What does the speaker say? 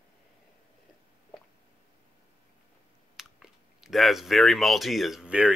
That is very malty. It's very